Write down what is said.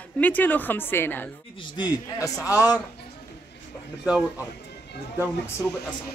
250 الف. جديد جديد أسعار، راح نبداو الأرض، نبداو نكسروا بالأسعار.